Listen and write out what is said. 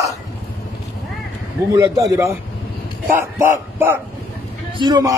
Bumulagta, di ba? Pak, pak, pak! Sino